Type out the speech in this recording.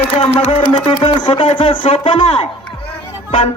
मगर मुठीतून सुटायचं सोपं नाही पण.